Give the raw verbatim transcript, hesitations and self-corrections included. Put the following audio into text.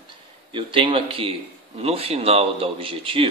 Eu tenho aqui no final da objetiva.